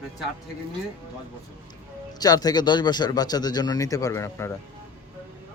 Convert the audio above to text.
4 থেকে নিয়ে 10 বছর। 4 থেকে 10 বছর বাচ্চাদের জন্য নিতে পারবেন আপনারা।